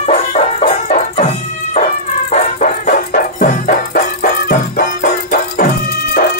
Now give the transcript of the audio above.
(no speech)